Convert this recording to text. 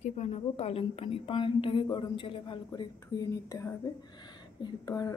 কি বানাবো? পালং পানির। পালংটাকে গরম জলে ভালো করে ধুয়ে নিতে হবে। এরপর।